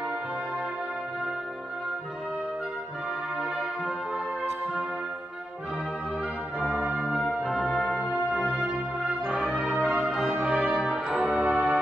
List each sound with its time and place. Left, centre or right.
4.1 s music: right
6.6 s organ: right
7.0 s music: centre
9.2 s music: centre
10.0 s brass instrument: centre
10.4 s brass instrument: right
10.8 s brass instrument: centre
11.1 s music: right